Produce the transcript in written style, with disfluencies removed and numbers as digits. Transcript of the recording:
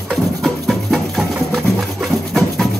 (no speech)